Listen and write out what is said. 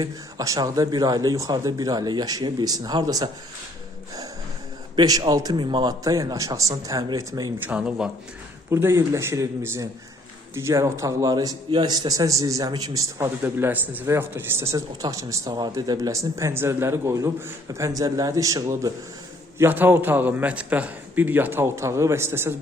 Aşağıda bir ailə, yuxarıda bir ailə yaşaya bilsin. Hardasa 5-6 min manatda, yəni aşağısını təmir etmə imkanı var. Burada yerləşir evimizin digər otaqları, ya istəsəz zirzəmi kimi istifadə edə bilərsiniz və yaxud da ki, istəsəz otaq kimi istifadə edə bilərsiniz. Pəncərələri qoyulub və pəncərələri də işıqlıdır. Yataq otağı, mətbəx, bir yataq otağı və istəsəz.